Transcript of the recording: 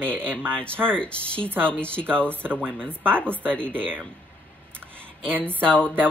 Met at my church, she told me she goes to the women's Bible study there. And so that